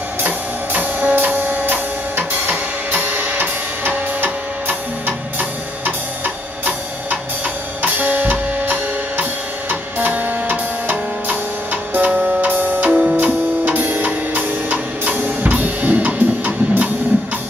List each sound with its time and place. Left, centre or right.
0.7 s music: right
15.1 s music: right